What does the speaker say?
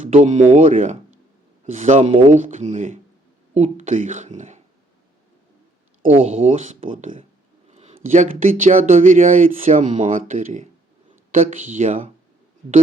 До моря: замовкни, утихни. О Господи, як дитя довіряється матері, так я.